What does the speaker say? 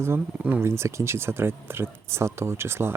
Сезон. Ну, він закінчиться 30 числа.